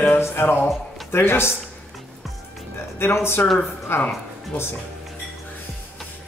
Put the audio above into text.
At all. They're just, they don't serve, I don't know. We'll see.